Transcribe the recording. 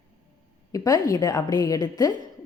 இப்போ இதை அப்படியே எடுத்து